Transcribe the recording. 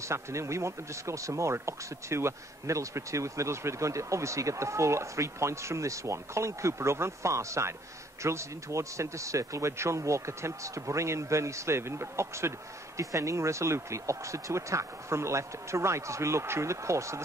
This afternoon, we want them to score some more at Oxford 2, Middlesbrough 2, with Middlesbrough going to obviously get the full 3 points from this one. Colin Cooper over on far side drills it in towards centre circle where John Walker attempts to bring in Bernie Slavin, but Oxford defending resolutely. Oxford to attack from left to right as we look during the course of the